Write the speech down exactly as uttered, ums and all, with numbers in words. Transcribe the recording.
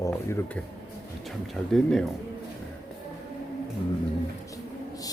어, 이렇게 참 잘 됐네요. 음.